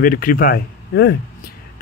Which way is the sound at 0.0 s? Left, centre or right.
Left.